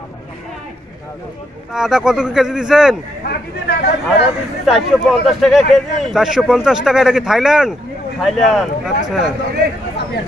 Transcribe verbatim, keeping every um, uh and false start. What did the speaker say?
আদা কত কেজি দিচ্ছেন? আদা দিচ্ছি চারশো পঞ্চাশ টাকা কেজি। চারশো পঞ্চাশ টাকা। এটা কি থাইল্যান্ড? থাইল্যান্ড। আচ্ছা।